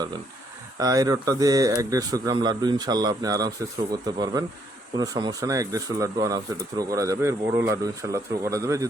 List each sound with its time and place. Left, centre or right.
0.8 s speech: centre